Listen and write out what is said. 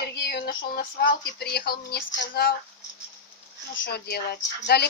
Сергей ее нашел на свалке, приехал, мне сказал. Ну, что делать? Далеко.